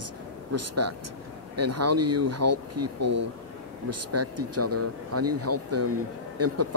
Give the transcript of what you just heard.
Respect. And how do you help people respect each other? How do you help them empathize?